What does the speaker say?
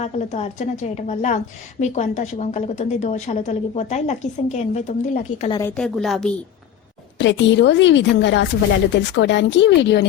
ఆకులతో అర్చన చేయడం వల్ల మీకు అంతా శుభం కలుగుతుంది, దోషాలు తొలగిపోతాయి. లక్కీ సంఖ్య 89, లక్కీ కలర్ అయితే గులాబీ. ప్రతిరోజు ఈ విధంగా రాశి ఫలాలు తెలుసుకోవడానికి వీడియోని